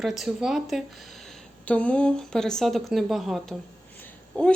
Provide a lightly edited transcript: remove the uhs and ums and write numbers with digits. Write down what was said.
Працювати, тому пересадок небагато. Ось.